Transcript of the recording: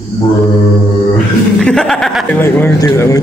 Like, let me do that.